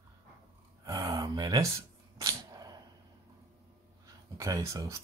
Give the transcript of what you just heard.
Ah, man, that's okay. So.